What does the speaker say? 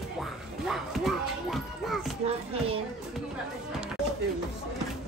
It's not here.